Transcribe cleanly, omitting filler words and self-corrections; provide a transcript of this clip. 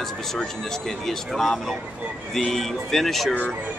Of a surgeon, this kid. He is phenomenal. The finisher.